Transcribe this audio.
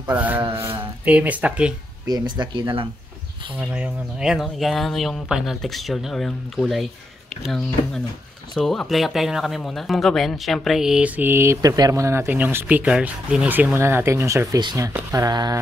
Para PM is the key. PM is the key na lang. Kung ano yung ano. Ayan o, yan ano yung final texture na or yung kulay ng ano. So, apply-apply na lang kami muna. Mong gawin, syempre is i-prepare muna natin yung speaker. Linisin muna natin yung surface niya para